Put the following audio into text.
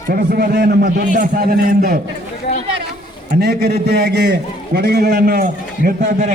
ಕೊಡಿಸುವುದೇ ನಮ್ಮ ದೊಡ್ಡ ಸಾಧನೆ ಎಂದು ಅನೇಕ ರೀತಿಯಾಗಿ ಕೊಡುಗೆಗಳನ್ನು ನೀಡ್ತಾ ಇದ್ದಾರೆ.